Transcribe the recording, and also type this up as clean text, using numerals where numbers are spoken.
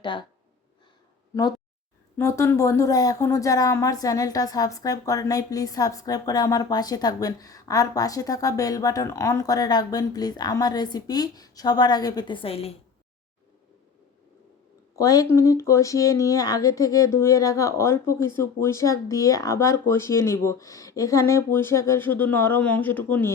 নতুন বন্ধুরা, এখনও যারা আমার চ্যানেলটা সাবস্ক্রাইব করে নাই, প্লিজ সাবস্ক্রাইব করে আমার পাশে থাকবেন আর পাশে থাকা bell button on করে রাখবেন প্লিজ, আমার রেসিপি সবার আগে পেতে চাইলে। কয়েক মিনিট কষিয়ে নিয়ে আগে থেকে ধুয়ে রাখা অল্প কিছু পুঁইশাক দিয়ে আবার কষিয়ে নিব। এখানে পুঁইশাকের শুধু নরম অংশটুকু নিয়ে।